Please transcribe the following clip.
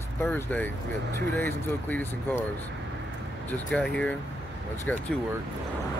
Thursday. We have 2 days until Cleetus and Cars. Just got here. I just got to work.